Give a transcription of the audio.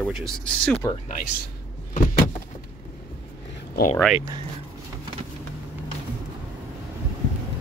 Which is super nice. All right.